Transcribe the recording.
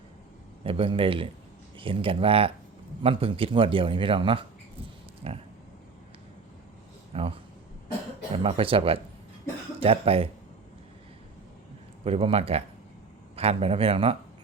ได้เบิ่งได้เห็นกันว่ามันเพิ่งผิดงวดเดียวนี่พี่น้องเนาะ เอา ไปมักไปชอบก็จัดไป ผู้ใดบ่มักก็ผ่านไปเนาะพี่น้องเนาะ